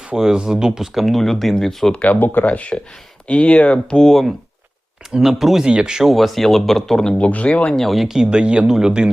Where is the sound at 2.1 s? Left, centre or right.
Left.